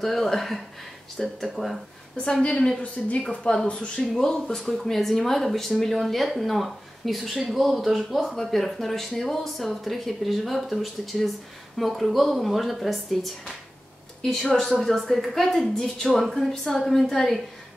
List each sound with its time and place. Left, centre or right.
0.0 s speech: centre
2.4 s speech: centre